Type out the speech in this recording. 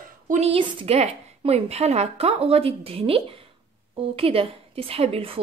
ونيست كاع. المهم بحال هكا وغادي تدهني وكذا تسحبي.